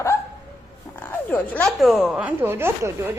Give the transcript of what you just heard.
জোজলা তো, জোজো তো, জোজো।